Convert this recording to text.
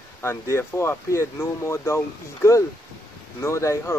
And therefore appeared no more thou eagle, nor thy